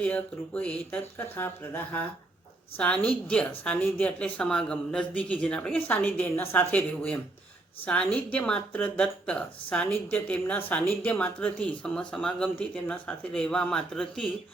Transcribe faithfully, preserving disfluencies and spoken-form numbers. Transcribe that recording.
કૃપ એતત્ કથા પ્રદાહ. સાનિધ્ય, સાનિધ્ય એટલે સમાગમ, નજદીકી, જેને આપણે કહીએ સાનિધ્ય, એમના સાથે રહેવું એમ. સાનિધ્ય માત્ર દત્ત, સાનિધ્ય, તેમના સાનિધ્ય માત્રથી, સમ સમાગમથી, તેમના સાથે રહેવા માત્રથી.